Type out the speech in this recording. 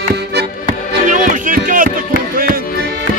E hoje cá estou contente.